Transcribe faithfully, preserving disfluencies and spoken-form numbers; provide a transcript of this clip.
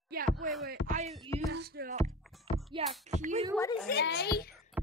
Yeah, wait, wait. I messed it up. Yeah, Q Wait, what is it? A.